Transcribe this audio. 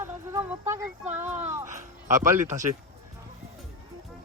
나 그거 못하겠어. 아, 빨리 다시.